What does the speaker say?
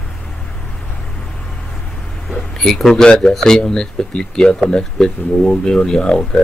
ठीक हो गया। जैसे ही हमने इस पर क्लिक किया तो नेक्स्ट पेज पे मूव हो गए और यहाँ वो कह